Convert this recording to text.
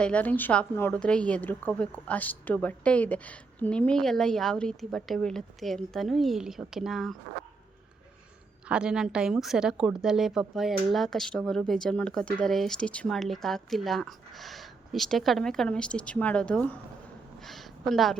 Tailoring shop ನೋಡಿದ್ರೆ ಹೆದ್ರುಕೋಬೇಕು, ಅಷ್ಟು ಬಟ್ಟೆ ಇದೆ. ನಿಮಗೆಲ್ಲ ಯಾವ ರೀತಿ ಬಟ್ಟೆ ಬೀಳುತ್ತೆ ಅಂತಲೂ ಹೇಳಿ, ಓಕೆನಾ? ಆದರೆ ನಾನು ಟೈಮಿಗೆ ಸರಿಯಾಗಿ ಕೊಡ್ದಲೇ ಪಾಪ ಎಲ್ಲ ಕಸ್ಟಮರು ಬೇಜಾರು ಮಾಡ್ಕೋತಿದ್ದಾರೆ, ಸ್ಟಿಚ್ ಮಾಡ್ಲಿಕ್ಕೆ ಆಗ್ತಿಲ್ಲ. ಇಷ್ಟೇ ಕಡಿಮೆ ಕಡಿಮೆ ಸ್ಟಿಚ್ ಮಾಡೋದು, ಒಂದು 6.